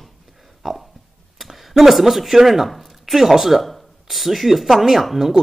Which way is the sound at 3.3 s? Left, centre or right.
Centre.